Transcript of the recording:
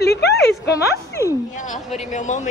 Explica isso, como assim? Minha árvore, meu momento.